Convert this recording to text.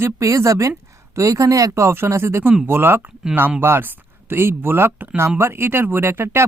পেয়ে যাবেন। তো এখানে একটা অপশান আছে দেখুন, ব্লক নাম্বারস। তো এই ব্লক নাম্বার এটার উপরে একটা ট্যাপ।